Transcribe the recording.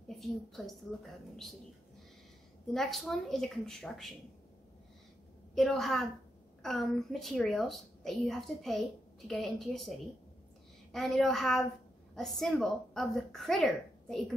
if you place the lookout in your city. The next one is a construction. It'll have materials that you have to pay to get it into your city, and it'll have a symbol of the critter that you can